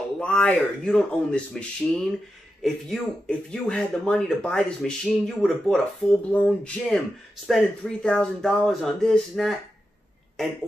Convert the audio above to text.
Liar. You don't own this machine. If you had the money to buy this machine, you would have bought a full-blown gym, spending $3,000 on this and that. And